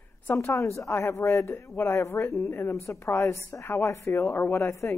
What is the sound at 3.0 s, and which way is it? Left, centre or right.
A woman's voice, left.